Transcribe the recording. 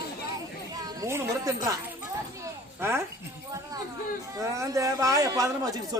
3 முறை தின்றான். அந்த வாயை பதனமா வச்சுட்டு.